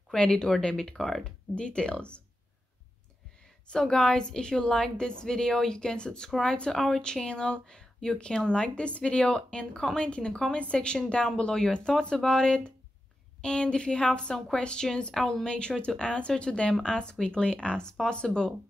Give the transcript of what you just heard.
credit or debit card details. So guys, if you like this video, you can subscribe to our channel, you can like this video and comment in the comment section down below your thoughts about it. And if you have some questions, I will make sure to answer to them as quickly as possible.